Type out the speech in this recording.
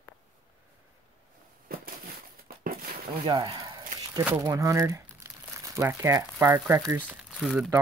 We got a strip of 100 Black Cat firecrackers. This was a